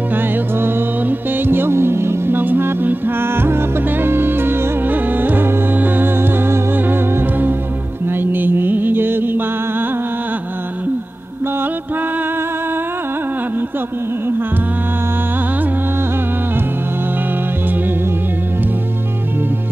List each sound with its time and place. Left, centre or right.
0.1 s music: right